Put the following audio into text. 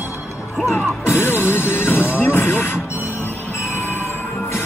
手を抜いていると死にますよ。